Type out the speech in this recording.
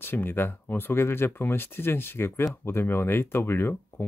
입니다. 오늘 소개해드릴 제품은 시티즌 시계고요. 모델명은 AW.